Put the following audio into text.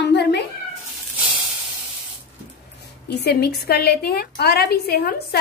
सांभर में। इसे मिक्स कर लेते हैं और अब इसे हम